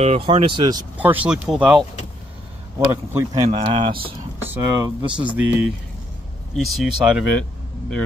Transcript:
The harness is partially pulled out. What a complete pain in the ass. So this is the ECU side of it.